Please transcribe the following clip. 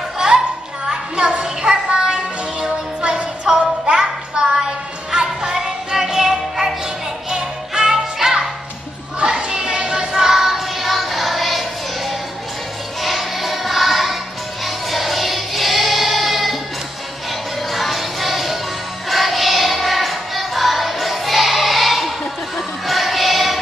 Could not. No, she hurt my feelings when she told that lie. I couldn't forgive her even if I tried. What she did was wrong, we all know it too. But you can't move on until you do. You can't move on until you forgive her, the father would say. Forgive.